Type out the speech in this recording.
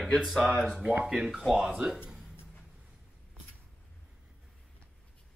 A good size walk-in closet.